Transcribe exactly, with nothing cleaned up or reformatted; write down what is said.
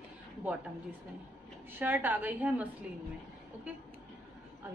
Bottom जिसमें shirt आ गई है मसलिन में। ओके। अब।